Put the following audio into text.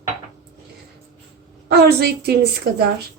Arzu ettiğiniz kadar.